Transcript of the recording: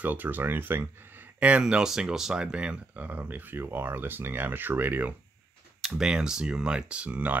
Filters or anything, and no single sideband. If you are listening amateur radio bands, you might not.